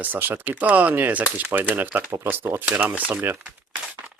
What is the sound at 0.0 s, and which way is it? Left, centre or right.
Speech, right.